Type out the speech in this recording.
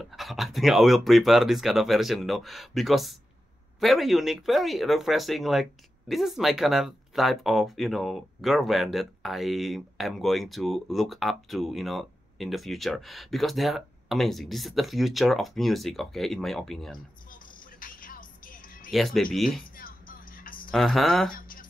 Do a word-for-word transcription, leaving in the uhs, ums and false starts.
I think I will prefer this kind of version, you know, because very unique, very refreshing. Like this is my kind of type of, you know, girl band that I am going to look up to, you know, in the future, because they are amazing. This is the future of music, okay, in my opinion. Yes, baby. Uh-huh.